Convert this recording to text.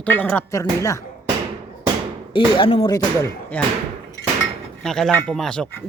Putol ang rafter nila. I-ano mo rito, Dol. Yan. Na kailangan pumasok.